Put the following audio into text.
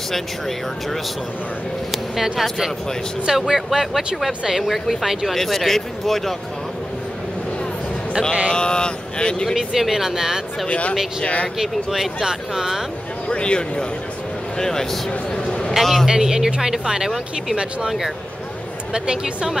Century or Jerusalem or fantastic those kind of places. So what's your website and where can we find you on Twitter? It's gapingvoid.com. Okay. Let me zoom in on that so we can make sure. Gapingvoid.com. Where do you go? Anyways. And you're trying to find. I won't keep you much longer. But thank you so much.